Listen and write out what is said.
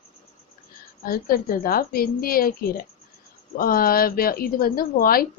அதுக்கடுத்ததாக வெந்தயக்கீரை. இது வந்து வாய்ப்பு.